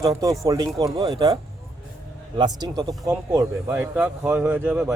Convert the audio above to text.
যত ফোল্ডিং করব এটা লাস্টিং তত কম করবে বা এটা ক্ষয় হয়ে যাবে বা।